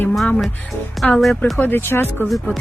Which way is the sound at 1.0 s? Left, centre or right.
Centre.